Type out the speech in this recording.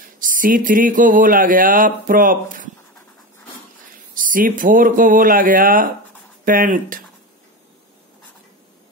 C3 को बोला गया प्रॉप, C4 को बोला गया पेंट।